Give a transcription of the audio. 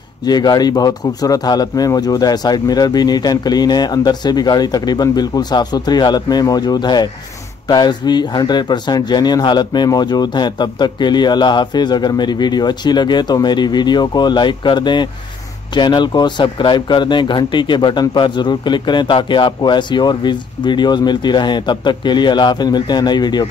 ये गाड़ी बहुत खूबसूरत हालत में मौजूद है। साइड मिरर भी neat and clean है। अंदर से भी गाड़ी तकरीबन बिल्कुल साफ़ सुथरी हालत में मौजूद है। टायर्स भी 100% जेन्युइन हालत में मौजूद हैं। तब तक के लिए अल्लाह हाफिज़। अगर मेरी वीडियो अच्छी लगे तो मेरी वीडियो को लाइक कर दें, चैनल को सब्सक्राइब कर दें, घंटी के बटन पर ज़रूर क्लिक करें ताकि आपको ऐसी और वीडियोज़ मिलती रहें। तब तक के लिए अल्लाह हाफिज़, मिलते हैं नई वीडियो।